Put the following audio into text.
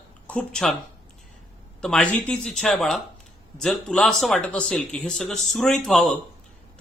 खूप छान. तर माझी तीच इच्छा आहे बाळा, जर तुला असं वाटत असेल की हे सगळं सुरळीत व्हावं.